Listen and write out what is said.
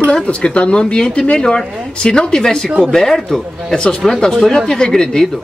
Plantas que estão no ambiente melhor. Se não tivesse coberto, essas plantas todas já tinham regredido.